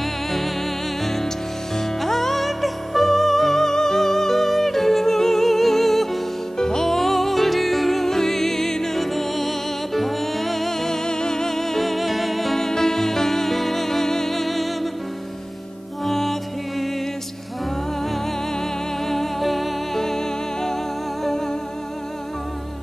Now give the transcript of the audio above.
And hold you in the palm of his hand.